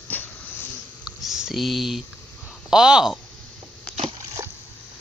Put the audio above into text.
C. Oh!